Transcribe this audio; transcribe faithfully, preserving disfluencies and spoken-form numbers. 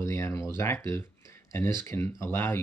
The animal is active, and this can allow you.